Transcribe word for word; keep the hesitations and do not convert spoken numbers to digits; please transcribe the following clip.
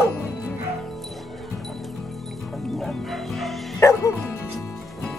(no speech)